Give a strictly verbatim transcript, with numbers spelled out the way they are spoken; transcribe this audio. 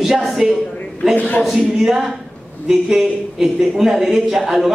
Subyace la imposibilidad de que este, una derecha a lo